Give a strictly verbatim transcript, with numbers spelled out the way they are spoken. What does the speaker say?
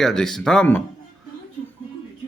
Geleceksin, tamam mı?